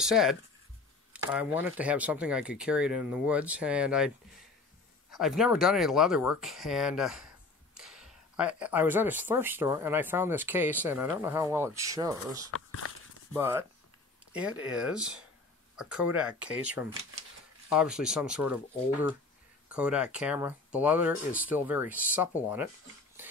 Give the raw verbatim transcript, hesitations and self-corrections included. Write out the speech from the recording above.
Said, I wanted to have something I could carry it in the woods, and I, I've never done any leather work, and uh, I, I was at a thrift store and I found this case, and I don't know how well it shows, but it is a Kodak case from obviously some sort of older Kodak camera. The leather is still very supple on it.